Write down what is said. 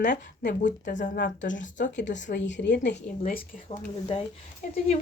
Не будьте занадто жорстокі до своїх рідних і близьких вам людей. І тоді.